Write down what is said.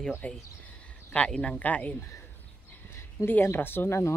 ay kain ng kain. Hindi yan rason, ano.